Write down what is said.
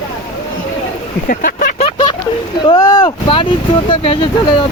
ও পানির স্রোতে ভেসে চলে যাচ্ছে।